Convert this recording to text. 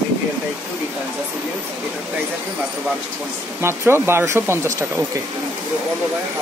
মেটেরিয়ালটা একটু ডিফারেন্স আছে ভিউয়ার্স। এটার প্রাইস আসবে মাত্র 1250। মাত্র 1250 টাকা। ওকে। পুরো অল ওভার।